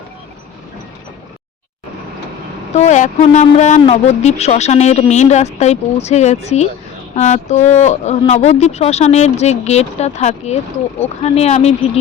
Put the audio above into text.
তো এখন আমরা নবদ্বীপ শ্মশানের মেন রাস্তায় পৌঁছে গেছি। তো নবদ্বীপ শ্মশানের যে গেটটা থাকে, তো ওখানে আমি ভিডিও।